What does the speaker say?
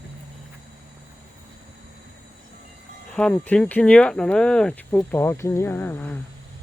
ห้ามทิ้งขี้เหงื่อ no na, tsis pub pov khib nyiab na.